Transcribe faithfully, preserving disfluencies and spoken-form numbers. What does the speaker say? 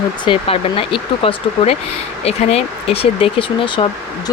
হচ্ছে পারবেন না। একটু কষ্ট করে এখানে এসে দেখে শুনে সব।